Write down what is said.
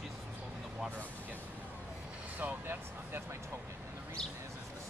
Jesus was holding the water up to get to him. So that's my token. And the reason is the